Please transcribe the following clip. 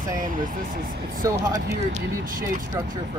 Saying was it's so hot here, you need shade structure for